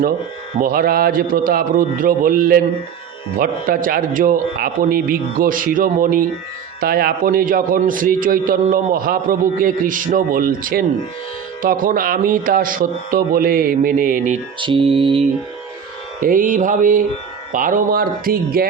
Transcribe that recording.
মহারাজ প্রতাপরুদ্র বললেন, ভট্টাচার্য, আপনি বিজ্ঞ শিরোমণি, তাই আপনি যখন শ্রী চৈতন্য মহাপ্রভুকে কৃষ্ণ বলছেন, তখন আমি তা সত্য বলে মেনে নিচ্ছি। এইভাবে পারমার্থিক জ্ঞান।